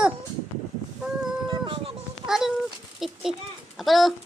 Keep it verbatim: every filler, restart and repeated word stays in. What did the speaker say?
Aduh. Eh, eh. Apa tu?